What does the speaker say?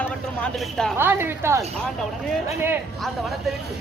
மற்றும் ஆண்டு விட்டான். ஆண்டு விட்டான். ஆண்ட உடனே அந்த வனத்தை விட்டு.